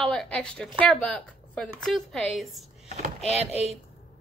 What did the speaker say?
Extra care buck for the toothpaste and a